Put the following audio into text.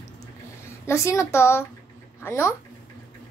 Lo, sino to? Ano?